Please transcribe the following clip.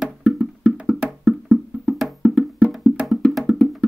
(no speech)